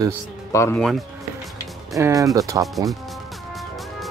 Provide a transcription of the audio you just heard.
This bottom one and the top one.